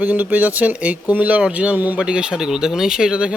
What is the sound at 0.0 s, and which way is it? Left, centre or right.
Speech, right.